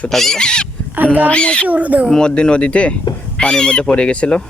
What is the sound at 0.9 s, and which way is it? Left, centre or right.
Speech, right.